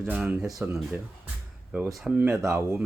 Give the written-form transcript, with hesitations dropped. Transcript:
했었는데요. 그리고 3m, 5m.